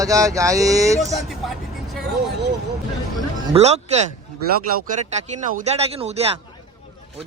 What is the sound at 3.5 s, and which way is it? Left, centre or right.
Speech, centre.